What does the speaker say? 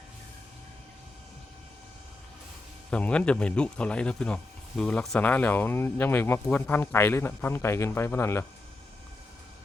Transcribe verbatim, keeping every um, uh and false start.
แต่เหมือนจะไม่ดุเท่าไหร่นะพี่น้องดูลักษณะแล้วยังไม่มากวนพันไก่เลยนะพันไก่เกินไปปะนั่นแล้ว